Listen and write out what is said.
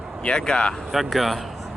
Yaga. Yaga.